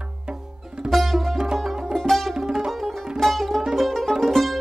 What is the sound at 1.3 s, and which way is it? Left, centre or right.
Music, centre.